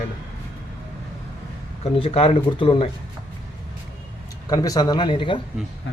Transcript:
ఇక్కడ నుంచి కారిన గుర్తులు ఉన్నాయి. కనిపిస్తుందన్న నీట్గా?